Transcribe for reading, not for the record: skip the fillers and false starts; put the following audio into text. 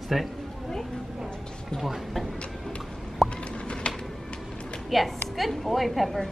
Stay. Good boy. Yes, good boy, Pepper.